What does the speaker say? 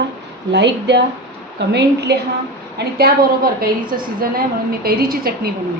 Like द्या, comment लिहा आणि त्याबरोबर कैरीचं सीझन आहे म्हणून मी कैरीची चटणी बनवली.